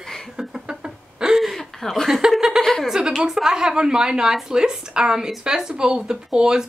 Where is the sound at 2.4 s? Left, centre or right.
Centre.